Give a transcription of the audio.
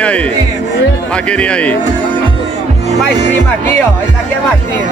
Aí, vaqueirinha aí. Mais prima aqui, ó. Esse aqui é mais.